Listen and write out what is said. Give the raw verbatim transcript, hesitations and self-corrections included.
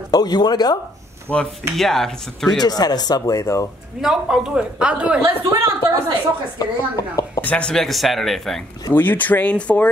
Oh, you want to go? Well, if, yeah, if it's the three of us. We just had a Subway, though. Nope, I'll do it. I'll do it. Let's do it on Thursday. This has to be like a Saturday thing. Will you train for